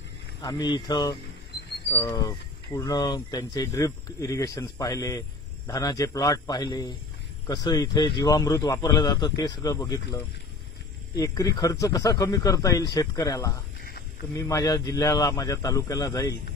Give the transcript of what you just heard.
आम्ही इथं पूर्ण त्यांचे ड्रिप इरिगेशन्स पाहिले, धानाचे प्लॉट पाहिले, कसं इथे जीवामृत वापरलं जातं ते सगळं बघितलं. एकरी खर्च कसा कमी करता येईल शेतकऱ्याला, तर मी माझ्या जिल्ह्याला, माझ्या तालुक्याला जाईल.